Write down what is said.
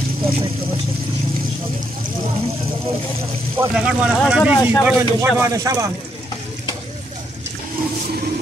غټ والا خرابېږي، غټ والا شابه.